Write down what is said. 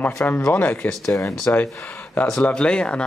My friend Ronuk is doing, so that's lovely. And